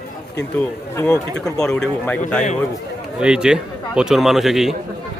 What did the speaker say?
কিন্তু ধুঁয়ো কিছুক্ষণ পরে উঠিবো, মাইকত দাই হইবো। এই যে প্রচুর মানুষ এগিয়ে।